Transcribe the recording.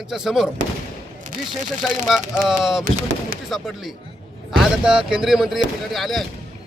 समोर जी शेषशाही विष्णूची मूर्ती सापडली, आज आता केंद्रीय मंत्री या ठिकाणी आले आहेत.